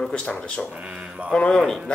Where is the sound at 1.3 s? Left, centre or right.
Centre.